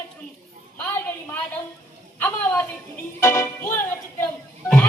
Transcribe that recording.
மார்கழி மாதம் அமாவாசை திதி மூல நட்சத்திரம்.